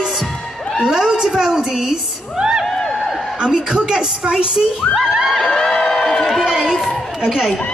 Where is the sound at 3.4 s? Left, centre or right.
Centre.